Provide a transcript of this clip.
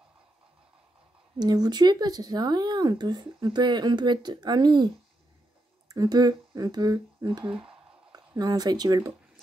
Ne vous tuez pas, ça sert à rien. On peut être amis. On peut, on peut, on peut. Non, en fait, ils veulent pas.